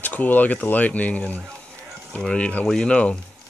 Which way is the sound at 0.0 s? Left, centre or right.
Left.